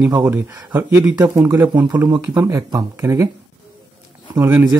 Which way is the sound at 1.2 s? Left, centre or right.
Right.